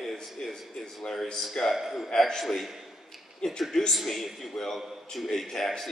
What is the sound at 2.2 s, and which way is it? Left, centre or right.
Speech, centre.